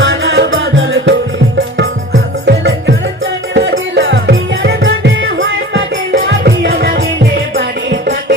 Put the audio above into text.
মালা বদল করি। আজকালকার চ্যাংড়া গিলা বিয়ার জন্যে হয় পাগেলা, বিয়া না গেলে বাড়ি থাকে।